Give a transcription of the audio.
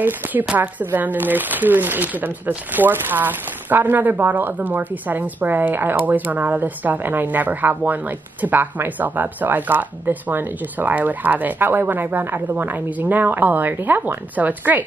Two packs of them, and there's two in each of them, so that's 4 packs. Got another bottle of the Morphe setting spray. I always run out of this stuff and I never have one like to back myself up, so I got this one just so I would have it. That way when I run out of the one I'm using now, I'll already have one, so it's great.